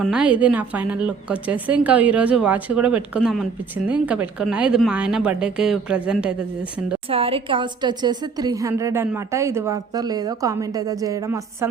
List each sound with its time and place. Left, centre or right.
0.0 s a woman's voice: centre
7.1 s a woman's voice: centre